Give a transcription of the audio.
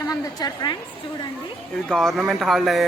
మంది వచ్చారు ఫ్రెండ్స్, చూడండి. ఇది గవర్నమెంట్ హాలిడే.